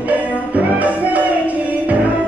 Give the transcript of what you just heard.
Eu cansei de